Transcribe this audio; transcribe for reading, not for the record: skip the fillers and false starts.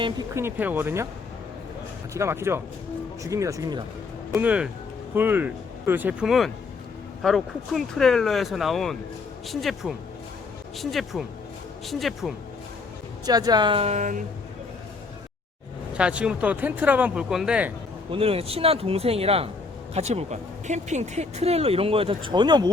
피크닉 페어거든요. 기가 막히죠? 죽입니다, 죽입니다. 오늘 볼 그 제품은 바로 코쿤 트레일러에서 나온 신제품, 신제품, 신제품. 짜잔. 자, 지금부터 텐트라반 볼 건데 오늘은 친한 동생이랑 같이 볼 거야. 캠핑 트레일러 이런 거에 대해서 전혀